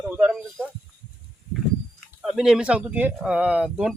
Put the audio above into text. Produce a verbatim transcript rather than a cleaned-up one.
उदाहरण जसं आम्ही नेहमी सांगतो की अं, दोन.